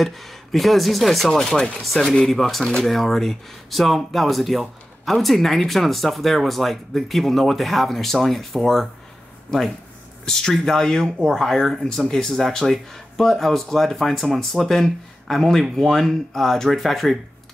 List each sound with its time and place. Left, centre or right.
0.0 s speech: centre
10.2 s speech: centre